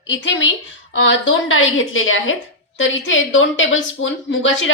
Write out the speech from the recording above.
इथे मी 2 डाळी घेतलेल्या आहेत. तर इथे 2 टेबलस्पून मुगाची.